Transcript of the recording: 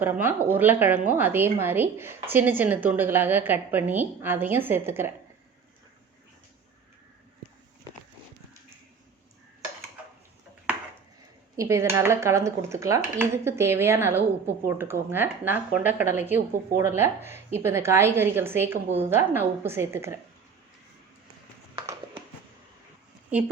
அப்புறமா உருளைக்கிழங்கும் அதே மாதிரி சின்ன சின்ன துண்டுகளாக கட் பண்ணி அதையும் சேர்த்துக்கிறேன். இப்போ இதை நல்லா கலந்து கொடுத்துக்கலாம். இதுக்கு தேவையான அளவு உப்பு போட்டுக்கோங்க. நான் கொண்டக்கடலைக்கு உப்பு போடலை. இப்போ இந்த காய்கறிகள் சேர்க்கும் போது தான் நான் உப்பு சேர்த்துக்கிறேன். இப்போ